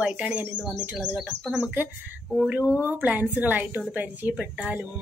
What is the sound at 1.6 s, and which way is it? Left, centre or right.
A woman's voice, right.